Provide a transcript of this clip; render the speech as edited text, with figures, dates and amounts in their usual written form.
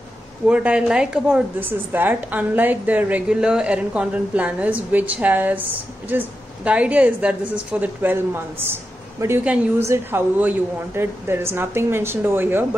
What I like about this is that unlike the regular Erin Condren planners, which is the idea is that this is for the 12 months, but you can use it however you want it. There is nothing mentioned over here.